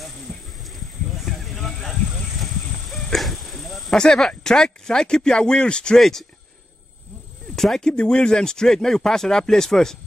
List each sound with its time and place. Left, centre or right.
0.3 s a sound: centre
4.0 s speech: centre
7.5 s speech: centre